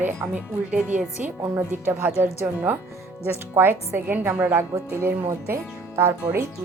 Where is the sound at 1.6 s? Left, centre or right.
Right.